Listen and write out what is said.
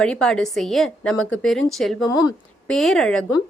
வழிபாடு செய்ய நமக்கு பெருஞ்செல்வமும் பேரழகும்.